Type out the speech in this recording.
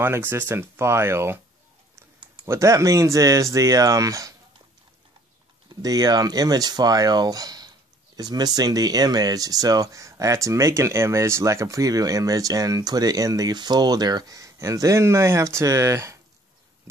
Non-existent file. What that means is the image file is missing the image, so I had to make an image, like a preview image, and put it in the folder, and then I have to